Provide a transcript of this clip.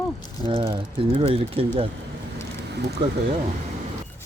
예, 비닐로 이렇게 이제 묶어서요.